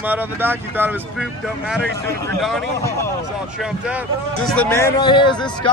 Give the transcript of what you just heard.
Mud on the back, you thought it was poop, don't matter, he's doing it for Donnie. It's all trumped up. Is this the man right here? Is this Scott?